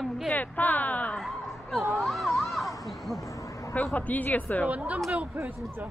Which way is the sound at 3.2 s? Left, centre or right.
Left.